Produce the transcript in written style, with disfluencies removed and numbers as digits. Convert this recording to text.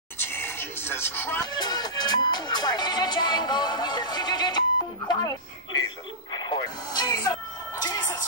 Jesus Christ. Jesus Christ. Jesus. Jesus.